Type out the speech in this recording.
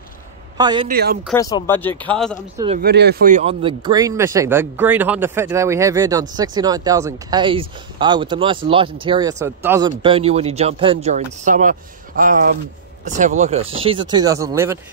Hi Indy, I'm Chris from Budget Cars. I'm just doing a video for you on the green machine, the green Honda Fit that we have here, done 69,000 Ks with a nice light interior so it doesn't burn you when you jump in during summer. Let's have a look at her. So she's a 2011.